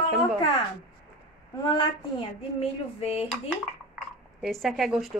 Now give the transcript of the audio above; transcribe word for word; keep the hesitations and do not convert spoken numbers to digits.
Colocar uma latinha de milho verde. Esse aqui é gostoso.